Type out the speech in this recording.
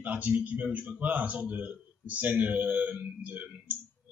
Par Jimmy Kimmel ou je sais pas quoi, une sorte de scène de.